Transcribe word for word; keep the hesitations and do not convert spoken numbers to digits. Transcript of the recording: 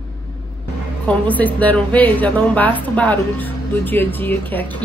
Como vocês puderam ver, já não basta o barulho do dia a dia que é aqui.